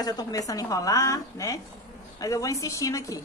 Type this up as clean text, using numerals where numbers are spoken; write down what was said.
Já estão começando a enrolar, né? Mas eu vou insistindo aqui.